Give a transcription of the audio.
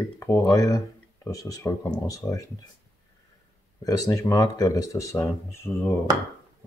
Stück pro Reihe, das ist vollkommen ausreichend. Wer es nicht mag, der lässt es sein. So.